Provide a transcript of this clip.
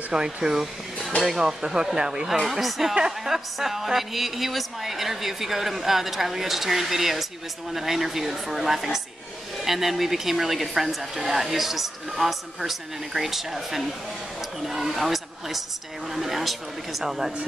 Is going to ring off the hook now, we hope. I hope so. I hope so. I mean, he was my interview. If you go to the Traveling Vegetarian videos, he was the one that I interviewed for Laughing Seed. And then we became really good friends after that. He's just an awesome person and a great chef. And, you know, I always have a place to stay when I'm in Asheville because of him. That's